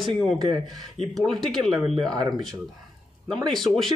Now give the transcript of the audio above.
ഒക്കെ ഈ പൊളിറ്റിക്കൽ ലെവലിൽ ആരംഭിച്ചത്. നമ്മുടെ ഈ സോഷ്യൽ